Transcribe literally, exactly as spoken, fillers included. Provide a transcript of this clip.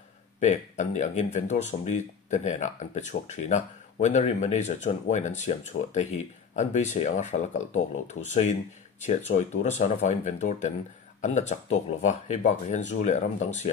Pek an ni angin vendor sawmli te hnenah an pe chhuak thin a. Winery manager chuan wine an siam chhuah te hi an beisei anga hral kal tawk lo thu sawiin chhiah chawi tura sana vain vendor ten an la chak tawk lova. Hei bakah hian zu leh ram dang siam.